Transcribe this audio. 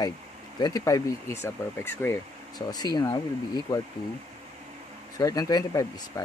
25 is a perfect square. So, C now will be equal to square root ng 25 is 5.